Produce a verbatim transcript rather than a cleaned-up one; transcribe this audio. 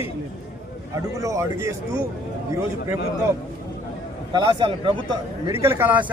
అడుగులో అడుగేస్తూ ఈరోజు ప్రభుత్వ కళాశాల, ప్రభుత్వ మెడికల్ కళాశాల.